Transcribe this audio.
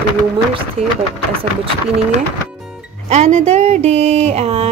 Rumours थे, but ऐसा कुछ भी नहीं है। Another day.